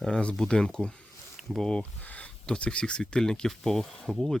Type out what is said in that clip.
З будинку. Бо до цих всіх світильників по вулиці.